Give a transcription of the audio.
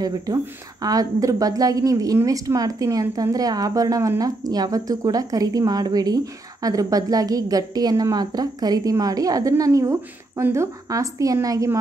ಹೇಳ್ಬಿಟ್ಟು. ಅದ್ರ ಬದಲಾಗಿ ನೀವು ಇನ್ವೆಸ್ಟ್ ಮಾಡ್ತೀನಿ ಅಂತಂದರೆ ಆಭರಣವನ್ನು ಯಾವತ್ತೂ ಕೂಡ ಖರೀದಿ ಮಾಡಬೇಡಿ. ಅದ್ರ ಬದಲಾಗಿ ಗಟ್ಟಿಯನ್ನು ಮಾತ್ರ ಖರೀದಿ ಮಾಡಿ ಅದನ್ನು ನೀವು ಒಂದು ಆಸ್ತಿಯನ್ನಾಗಿ.